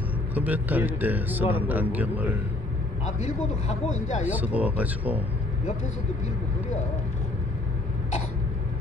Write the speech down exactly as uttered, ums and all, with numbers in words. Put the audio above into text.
컴퓨터 할 때 쓰는 안경을 아, 밀고도 가고 이제 쓰고 와가지고 옆에서도 밀고 그래.